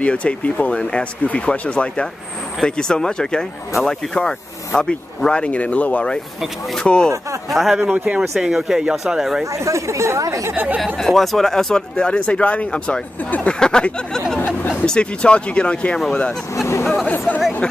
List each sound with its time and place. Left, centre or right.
0.0 s speech: centre
6.8 s speech: centre
7.4 s speech: centre
7.8 s speech: right
8.4 s speech: centre
9.5 s speech: right
10.5 s speech: right
11.0 s speech: centre; by 13.6 s left
13.6 s speech: centre
16.5 s speech: left